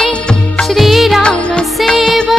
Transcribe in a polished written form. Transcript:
Shriram.